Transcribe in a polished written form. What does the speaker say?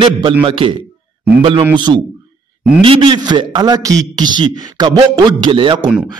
Ne balimakɛ, n balimamuso, n'i b'i fɛ Ala k'i kisi ka bɔ o gɛlɛya kɔnɔ.